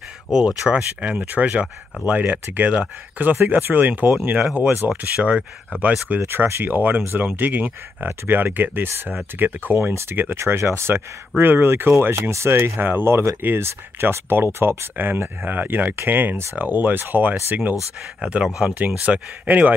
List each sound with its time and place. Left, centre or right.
0.3 s speech: centre
0.7 s speech: right
4.8 s speech: centre
6.2 s speech: right
12.7 s speech: right
13.0 s speech: right
18.2 s speech: centre